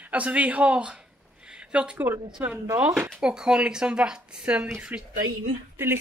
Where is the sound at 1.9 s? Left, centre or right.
Right.